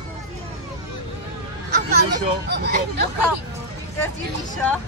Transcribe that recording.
Look up. Look up. There's Unisha.